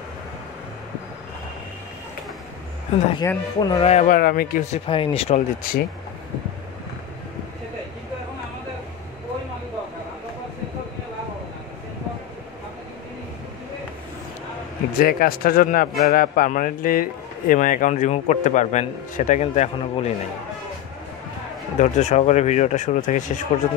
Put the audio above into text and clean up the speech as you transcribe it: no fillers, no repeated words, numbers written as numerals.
দেখেন পুনরায় আবার আমি কিউসিফাই ইনস্টল দিচ্ছি। যে কাজটার জন্য আপনারা permanently MI account remove করতে পারবেন সেটা কিন্তু এখনও বলি নাই। ধৈর্য সহকারে ভিডিওটা শুরু থেকে শেষ পর্যন্ত।